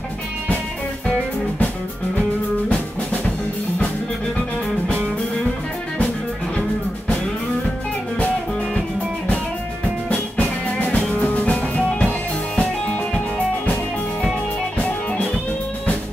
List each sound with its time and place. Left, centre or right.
10.0 s music: left
11.9 s music: centre
14.8 s music: left